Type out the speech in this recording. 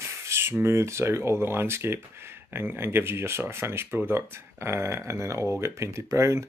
Smooths out all the landscape and gives you your sort of finished product, and then it'll all get painted brown.